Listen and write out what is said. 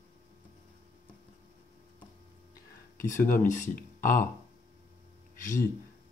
Qui se nomme ici A, J.